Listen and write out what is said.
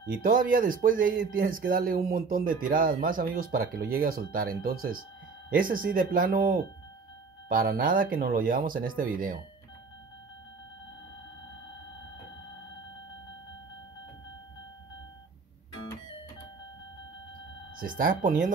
Y todavía después de ahí tienes que darle un montón de tiradas más, amigos, para que lo llegue a soltar. Entonces, ese sí de plano, para nada que nos lo llevamos en este video. Se está poniendo